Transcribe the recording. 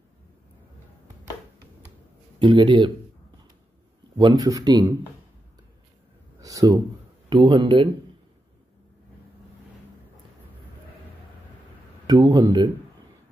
You'll get here 115. So 200, 200.